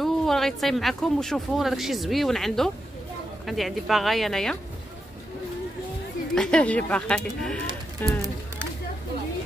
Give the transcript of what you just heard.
راه غيتصايب معكم وشوفوا راه داكشي زويون عنده. عندي pareil انايا، j'ai pareil.